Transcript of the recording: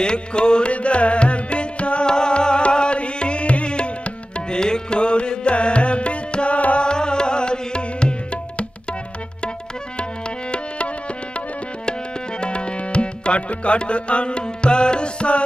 देखो हृदय विचारी, देखो हृदय विचारी। कट कट अंतर।